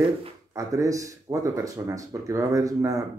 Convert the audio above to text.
A tres, cuatro personas, porque va a haber una.